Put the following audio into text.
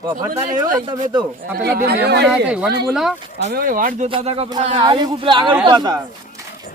વાપરતા નહીં હો તમે તો. આ પેલા બે મહેમાન આવ્યા હતા, એવાને બોલાવો. અમે વળી વાટ જોતા હતા કે પેલા આવી ગયું, પેલા આગળ ઉભા હતા.